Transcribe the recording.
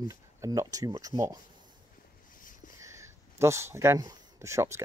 and not too much more. Thus, again, the shops get